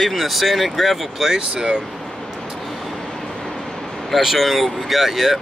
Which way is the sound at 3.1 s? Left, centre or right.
Centre.